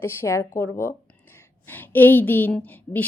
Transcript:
Share করব। এই দিন।